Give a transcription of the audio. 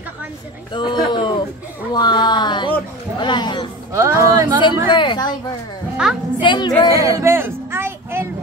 2, 1. Wala na. Ay, silver. Silver. Ha? Silver. Silver. I L.